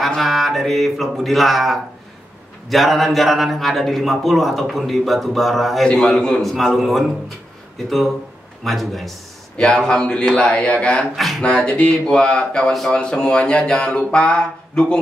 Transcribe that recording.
Karena dari vlog Budila, jaranan-jaranan yang ada di 50 ataupun di Batubara, Simalungun. Simalungun itu maju guys. Ya alhamdulillah ya kan. Nah jadi buat kawan-kawan semuanya jangan lupa dukung.